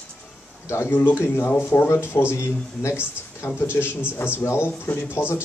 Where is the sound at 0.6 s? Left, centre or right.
Left.